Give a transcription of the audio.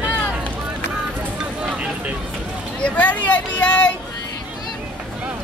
Get ready, ABA!